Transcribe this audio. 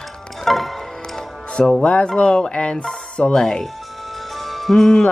So Laslow and Soleil.